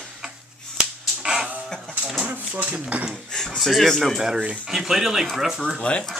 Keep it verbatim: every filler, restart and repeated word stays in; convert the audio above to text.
What a fucking minute. It says you have no battery. He played it like Greffer. What?